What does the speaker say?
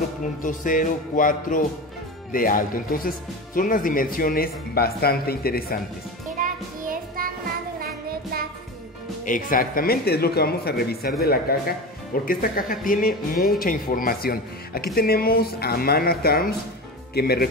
4.04 de alto. Entonces son unas dimensiones bastante interesantes. Mira, aquí están más grandes las figuras. Exactamente, es lo que vamos a revisar de la caja, porque esta caja tiene mucha información. Aquí tenemos a Man at Arms, que me